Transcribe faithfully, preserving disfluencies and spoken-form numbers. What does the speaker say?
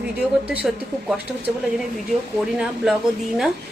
Video করতে সত্যি খুব কষ্ট হচ্ছে বলে ওই জন্য ভিডিও করি না, ব্লগও দিই না।